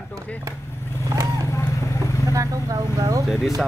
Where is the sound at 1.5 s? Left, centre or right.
Left.